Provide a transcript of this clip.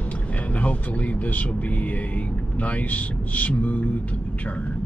And hopefully this will be a nice, smooth turn.